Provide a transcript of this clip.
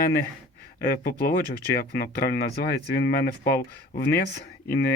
Мене поплавочок, чи як воно правильно називається, він в мене впав вниз і не.